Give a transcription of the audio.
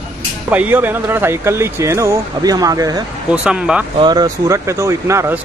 भाइयों बहनों थोड़ा साइकिल ली चेन हो। अभी हम आ गए हैं कोसंबा और सूरत पे तो इतना रश।